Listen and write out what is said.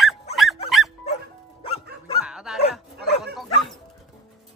Mình thả nó ra nhá. Con này con corgi.